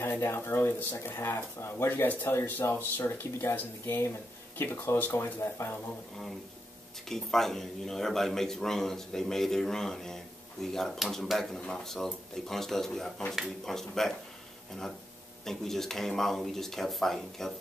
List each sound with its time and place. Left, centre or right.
0.0 s speech: left
7.1 s a man's voice: centre
15.4 s a man's voice: centre